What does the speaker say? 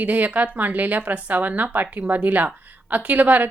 विधेयकात मांडलेल्या प्रस्तावांना पाठिंबा दिला. अखिल भारतीय.